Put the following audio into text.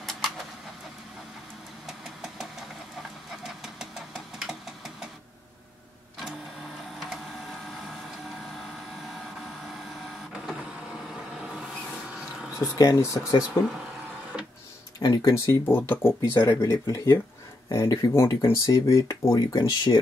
So scan is successful, and you can see both the copies are available here. And if you want, you can save it or you can share.